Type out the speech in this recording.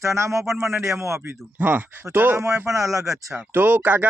ચણામાં પણ મને ડેમો આપ્યું હતું. તો ચણામાં પણ અલગ જ છે. તો કાકા.